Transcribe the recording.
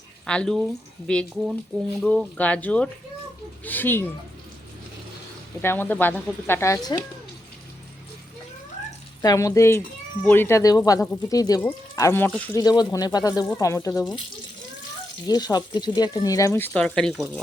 আলু, বেগুন, কুমড়ো, গাজর, শিম, এটার মধ্যে বাঁধাকপি কাটা আছে, তার মধ্যে এই বড়িটা দেবো, বাঁধাকপিতেই দেবো, আর মটরশুঁটি দেবো, ধনে পাতা দেবো, টমেটো দেবো, দিয়ে সব কিছু দিয়ে একটা নিরামিষ তরকারি করবো।